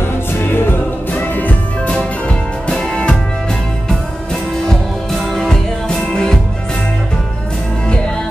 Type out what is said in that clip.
Country roads. All my memories.